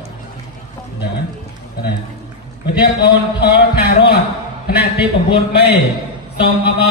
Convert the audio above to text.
ណាណាមួយទៀតអូនថលថារតថ្នាក់ទី 9B សូមអប។